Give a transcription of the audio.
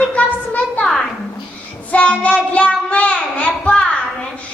В сметані. Це не для мене, пане.